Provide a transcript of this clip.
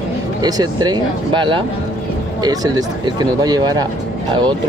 Ese tren bala es el que nos va a llevar a otro.